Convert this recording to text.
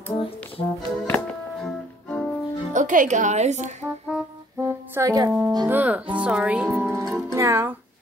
Okay, guys. So I got, sorry. Now,